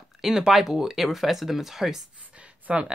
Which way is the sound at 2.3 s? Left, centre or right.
Right.